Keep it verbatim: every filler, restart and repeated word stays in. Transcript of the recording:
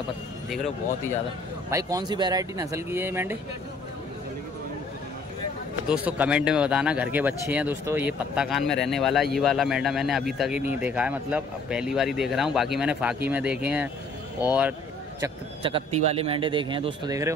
देख रहे हो बहुत ही ज़्यादा। भाई कौन सी वैरायटी नस्ल की है ये मेंढे? तो दोस्तों कमेंट में बताना, घर के बच्चे हैं दोस्तों। ये पत्ता कान में रहने वाला ये वाला मेंढा मैंने अभी तक ही नहीं देखा है, मतलब पहली बार ही देख रहा हूँ। बाकी मैंने फाकी में देखे हैं और चक चकत्ती वाले मेंढे देखे हैं दोस्तों, देख रहे हो।